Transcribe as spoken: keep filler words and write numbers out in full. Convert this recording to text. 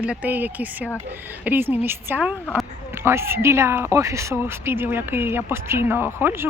Для те якісь е, різні місця. Ось біля офісу Спіді, у який я постійно ходжу.